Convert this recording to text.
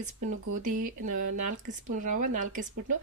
Spoon ಗೋಧಿ, 4 spoon ರವೆ, 4 spoon.